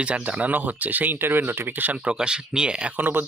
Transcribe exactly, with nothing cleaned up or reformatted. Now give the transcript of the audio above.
যা জানানো হচ্ছে, সেই ইন্টারভিউ নোটিফিকেশন প্রকাশ নিয়ে এখনও।